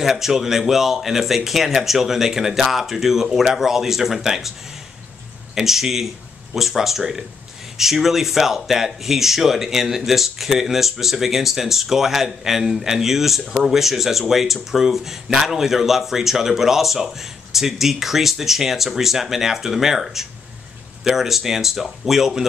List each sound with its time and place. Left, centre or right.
0.0 s speech: centre
5.5 s speech: centre